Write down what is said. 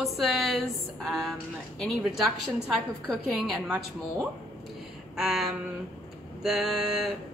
Sauces, any reduction type of cooking, and much more. The